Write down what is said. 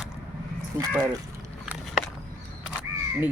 Super.